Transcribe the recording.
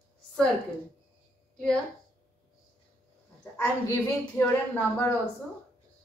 Circle. Clear? I am giving theorem number also.